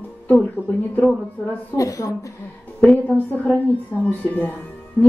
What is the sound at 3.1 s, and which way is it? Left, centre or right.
A woman's voice, centre.